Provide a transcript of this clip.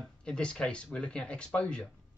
In this case, we're looking at exposure.